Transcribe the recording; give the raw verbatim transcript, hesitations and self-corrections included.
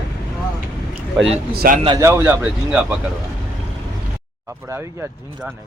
પછી સાંજના જવું છે આપણે ઝીંગા પકડવા. આપણે આવી ગયા ઝીંગાને.